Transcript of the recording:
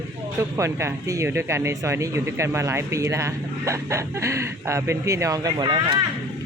ทุกคนค่ะ ที่อยู่ด้วยกันในซอยนี้อยู่ด้วยกันมาหลายปีแล้วค่ะ เป็นพี่น้องกันหมดแล้วค่ะ